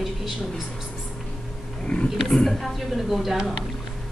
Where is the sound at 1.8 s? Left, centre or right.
Left.